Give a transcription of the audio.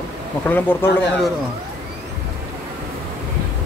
മക്കളെല്ലാം പുറത്തുള്ള വന്നാലും.